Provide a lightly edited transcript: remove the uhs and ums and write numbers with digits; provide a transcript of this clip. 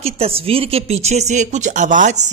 की तस्वीर के पीछे से कुछ आवाज।